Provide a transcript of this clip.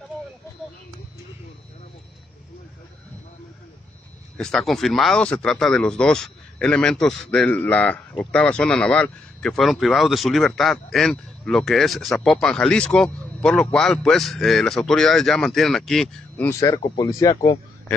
Está confirmado, se trata de los dos elementos de la octava zona naval que fueron privados de su libertad en lo que es Zapopan, Jalisco, por lo cual pues las autoridades ya mantienen aquí un cerco policíaco.